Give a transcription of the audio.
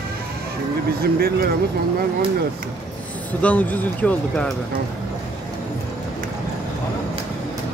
Şimdi bizim 1 liramız onların 10 lirası. Sudan ucuz ülke olduk abi. Tamam.